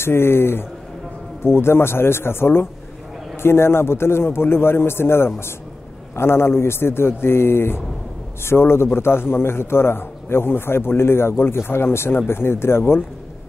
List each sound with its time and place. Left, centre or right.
0.0 s a man's voice: left